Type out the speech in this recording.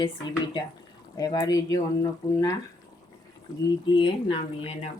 রেসিপিটা। এবার এই যে অন্নপূর্ণা ঘি দিয়ে নামিয়ে নেব।